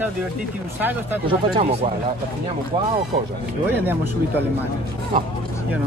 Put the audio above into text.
Siamo divertiti un sacco, è stato Cosa facciamo qua? La finiamo qua o cosa? Noi andiamo subito alle mani. No. Io non